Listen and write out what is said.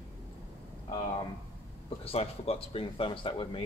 Because I forgot to bring the thermostat with me.